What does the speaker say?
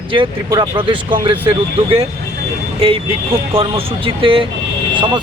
যে ত্রিপুরা প্রদেশ কংগ্রেসের উদ্যোগে এই বিক্ষোভ কর্মসূচিতে সমস্ত।